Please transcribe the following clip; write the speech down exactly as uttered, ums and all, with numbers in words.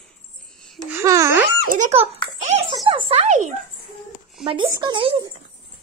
हाँ ये देखो, ए सदा साइड बड़ी इसको नहीं।